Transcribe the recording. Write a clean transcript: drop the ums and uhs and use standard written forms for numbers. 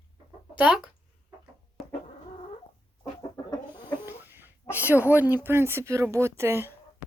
Так? Сьогодні, в принципі, роботи.